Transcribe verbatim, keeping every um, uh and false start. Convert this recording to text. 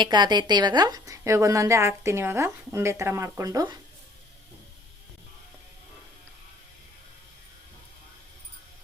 ಕಾದೈತೆ ಇವಾಗ. ಇವಾಗ ಒಂದೊಂದೇ ಹಾಕ್ತೀನಿ ಇವಾಗ ಉಂಡೆ ಥರ ಮಾಡಿಕೊಂಡು.